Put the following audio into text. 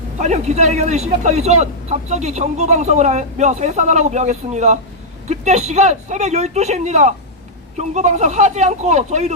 환영 기자회견을 시작하기 전 갑자기 경고방송을 하며 해산하라고 명했습니다. 그때 시간 새벽 12시입니다. 경고방송 하지 않고 저희도.